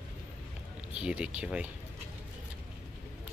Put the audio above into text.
ये देखिए भाई।